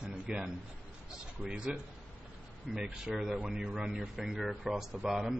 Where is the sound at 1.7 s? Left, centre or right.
Centre.